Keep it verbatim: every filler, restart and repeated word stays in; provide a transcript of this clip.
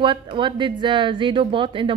What what did uh, Zido bought in the